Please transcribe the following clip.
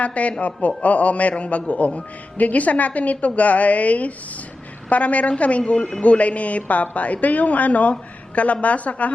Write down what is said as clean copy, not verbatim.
Natin, opo, oo, merong bagoong. Gigisa natin ito, guys. Para meron kaming gulay ni Papa. Ito yung ano, kalabasa.